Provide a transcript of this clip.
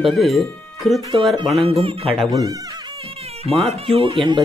என்பது கிறித்தவர் வணங்கும் கடவுள். மாத்யூ என்பது.